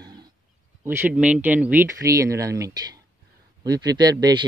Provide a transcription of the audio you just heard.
We should maintain weed-free environment. We prepare basin.